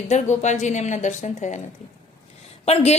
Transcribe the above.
ગિરધર ગોપાલજીને એમના દર્શન થયા નથી. પણ.